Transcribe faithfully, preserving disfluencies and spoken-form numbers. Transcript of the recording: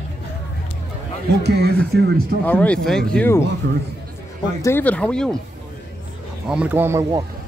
Okay, here's a few instructions. All right, thank you. Walkers. Well, David, how are you? I'm gonna go on my walk.